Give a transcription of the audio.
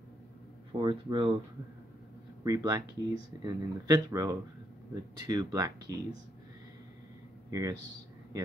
Fourth row of 3 black keys, and in the fifth row of the 2 black keys. Here's